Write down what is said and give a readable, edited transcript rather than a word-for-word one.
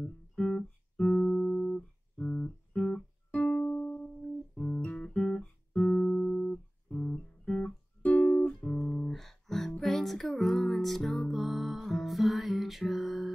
My brain's like a rolling snowball, I'm a fire truck.